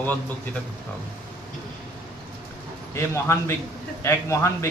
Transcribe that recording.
ভগবত ভক্তিটা করতে হবে। এ মহান এক মহান।